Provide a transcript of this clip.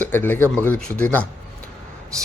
એટલે કે મગરીબ સુધીના.